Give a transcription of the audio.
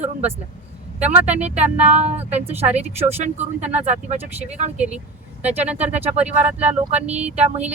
धरून बसल्या. तेव्हा त्यांनी त्यांना त्यांचं शारीरिक शोषण करून त्यांना जातीवाचक शिवीगाळ केली. त्याच्यानंतर त्याच्या परिवारातल्या लोकांनी त्या महिलेला.